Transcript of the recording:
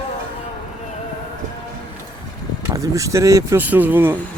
Hadi müşteriye yapıyorsunuz bunu.